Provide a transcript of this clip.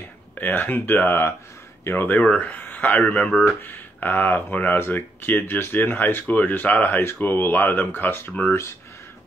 And, you know, they were, I remember when I was a kid just in high school or just out of high school, a lot of them customers.